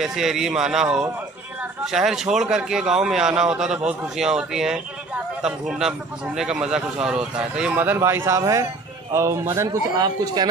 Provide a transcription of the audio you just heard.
ऐसे एरिया में आना हो, शहर छोड़ करके गांव में आना होता तो बहुत खुशियाँ होती हैं, तब घूमने का मज़ा कुछ और होता है। तो ये मदन भाई साहब हैं, और मदन कुछ आप कुछ कहना।